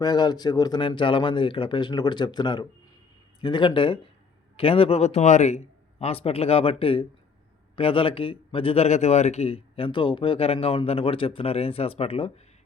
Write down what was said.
ఉపయోగాలు చేకూరుతున్నాయని చాలామంది ఇక్కడ పేషెంట్లు కూడా చెప్తున్నారు. ఎందుకంటే కేంద్ర ప్రభుత్వం వారి హాస్పిటల్ కాబట్టి పేదలకి, మధ్యతరగతి వారికి ఎంతో ఉపయోగకరంగా ఉందని కూడా చెప్తున్నారు ఎయిమ్స్ హాస్పిటల్.